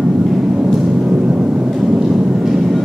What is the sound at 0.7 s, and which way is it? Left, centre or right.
Vehicle, centre.